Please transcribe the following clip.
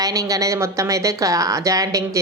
Lining అనేది మొత్తం అయితే జాయింటింగ్.